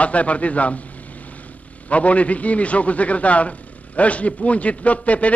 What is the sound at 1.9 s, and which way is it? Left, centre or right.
A man's voice, left.